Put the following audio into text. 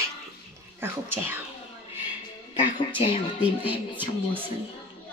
Ca khúc chèo, ca khúc chèo Tìm Em Trong Mùa Xuân.